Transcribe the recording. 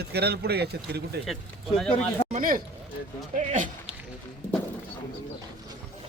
शेतकऱ्याला पुढे घ्या. शेतकरी कुठे? शेतकरी मनीष.